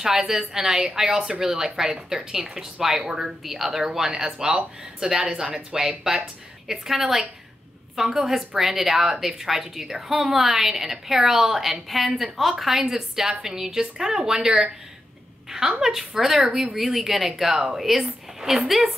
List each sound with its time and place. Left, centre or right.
0.0 s a woman's voice: centre
3.1 s speech: centre
3.4 s a woman's voice: centre; by 14.7 s right
15.8 s a woman's voice: centre